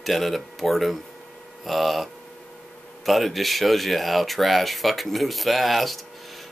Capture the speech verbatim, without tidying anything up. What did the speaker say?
Den of boredom. Uh, but it just shows you how trash fucking moves fast.